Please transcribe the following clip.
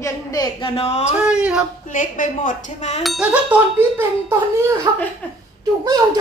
ยังเด็กอะเนาะ ใช่ครับ เล็กไปหมดใช่ไหม แต่ถ้าตอนพี่เป็นตอนนี้ครับ จุกไม่ออก